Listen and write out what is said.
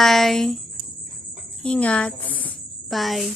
Bye. Ingat. Bye.